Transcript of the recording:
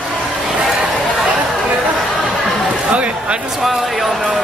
Okay, I just want to let y'all know.